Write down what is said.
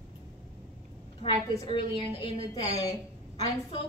Practice earlier in the day. I'm so